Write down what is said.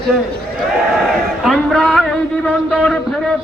আমরা এই নিবন্ধন ফেরত।